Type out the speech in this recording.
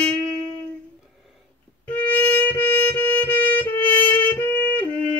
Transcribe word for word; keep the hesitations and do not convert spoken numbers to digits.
(no speech)